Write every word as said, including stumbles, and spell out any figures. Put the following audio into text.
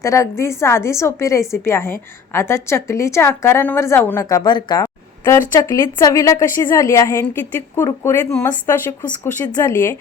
तर अगदी साधी सोपी रेसिपी आहे. आता चकलीच्या आकारांवर जाऊ नका बरं का. तर चकली चवीला कशी झाली आहे आणि किती कुरकुरीत मस्त अशी खुसखुशीत झाली आहे.